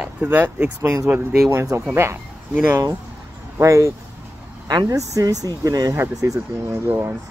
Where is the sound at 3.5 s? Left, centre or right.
Right.